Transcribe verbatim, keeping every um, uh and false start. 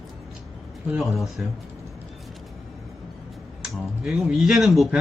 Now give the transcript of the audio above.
솔저 가져갔어요. 어, 이거 이제는 뭐.